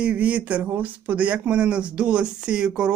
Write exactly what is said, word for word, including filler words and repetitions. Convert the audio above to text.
Вітер, господи, як мене не здуло з цією коробкою.